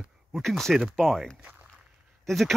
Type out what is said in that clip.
would consider buying. There's a